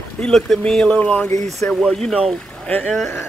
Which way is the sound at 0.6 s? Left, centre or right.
Centre.